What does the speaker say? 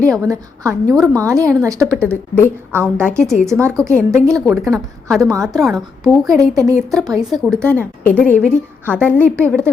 ആവുന്ന 500 മാലയാണ് നഷ്ടപ്പെട്ടത്. ദേ ആ ഉണ്ടാക്കിയ ചേച്ചിമാർക്കൊക്കെ എന്തെങ്കിലും കൊടുക്കണം. അത് മാത്രമാണോ? പൂക്കടയിൽ തന്നെ എത്ര പൈസ കൊടുക്കാനാ? എന്റെ രേവതി, അതല്ല ഇപ്പൊ ഇവിടുത്തെ.